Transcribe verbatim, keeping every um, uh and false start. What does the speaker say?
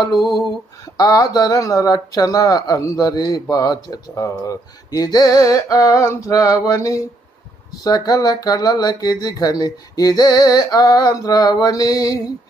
ఆదరణ రక్షణ అందరి బాధ్యత. ఇదే ఆంధ్రావని, సకల కళలకిది ఘని, ఇదే ఆంధ్రావని.